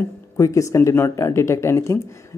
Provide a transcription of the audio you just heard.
Quick scan did not detect anything.